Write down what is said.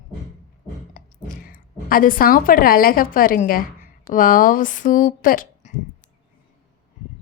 அது சாப்பிட்ற அழகை பாருங்க. Wow, super.